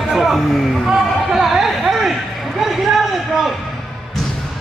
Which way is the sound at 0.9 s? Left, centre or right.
Centre.